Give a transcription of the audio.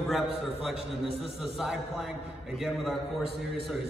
Reps or flexion in this. This is a side plank, again with our core series. So he's